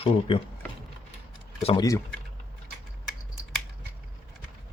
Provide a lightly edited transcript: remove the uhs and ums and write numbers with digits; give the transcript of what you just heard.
Шурупів. Саморізів.